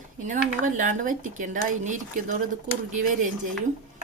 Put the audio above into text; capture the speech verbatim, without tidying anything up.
ഇനി നമ്മൾ വല്ലാണ്ട് വറ്റിക്കണ്ട, ഇനി ഇരിക്കുന്നതോറും ഇത് കുറുകി വരികയും ചെയ്യും.